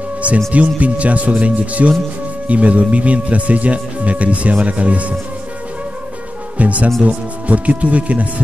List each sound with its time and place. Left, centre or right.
0.5 s speech: right
6.6 s speech: right